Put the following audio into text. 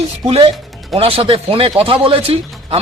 স্কুলে ওনার সাথে ফোনে কথা বলেছি।